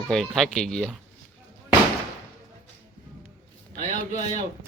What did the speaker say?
ભાઈ થાકી ગયા. અહીંયા આવજો, અહીંયા.